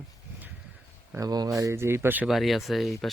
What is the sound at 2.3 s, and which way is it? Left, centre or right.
Speech, centre.